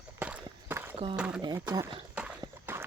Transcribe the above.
ก็เดี๋ยวจะ